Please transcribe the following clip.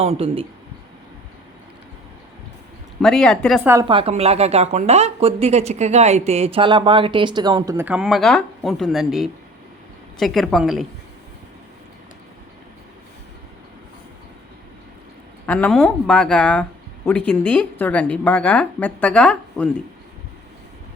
ఉంటుంది. మరి అత్తిరసాల పాకంలాగా కాకుండా కొద్దిగా చిక్కగా అయితే చాలా బాగా టేస్ట్గా ఉంటుంది, కమ్మగా ఉంటుందండి చక్కెర పొంగలి. అన్నము బాగా ఉడికింది చూడండి, బాగా మెత్తగా ఉంది.